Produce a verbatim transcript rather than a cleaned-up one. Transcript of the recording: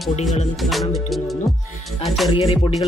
പൊടികൾ നിങ്ങൾക്ക് കാണാൻ പറ്റുമെന്ന് തോന്നുന്നു. ആ ചെറിയ ചെറിയ പൊടികൾ.